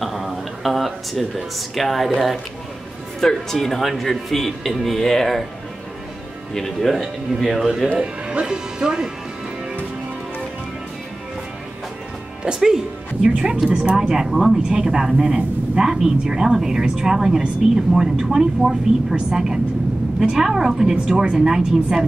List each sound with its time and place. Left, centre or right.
0.0 s speech: centre
6.5 s speech: centre
7.4 s speech: centre
8.0 s speech: centre
12.4 s a woman's voice: centre